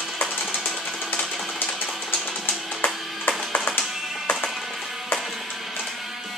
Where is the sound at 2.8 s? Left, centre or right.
Left.